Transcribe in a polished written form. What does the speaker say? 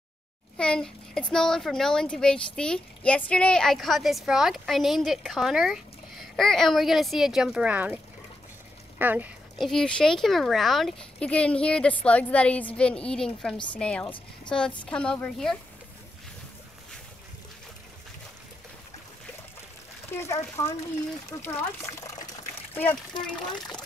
And it's Nolan from Nolan Tube HD. Yesterday I caught this frog. I named it Connor, and we're gonna see it jump around. If you shake him around, you can hear the slugs that he's been eating from snails. So let's come over here. Here's our pond we use for frogs. We have three ones.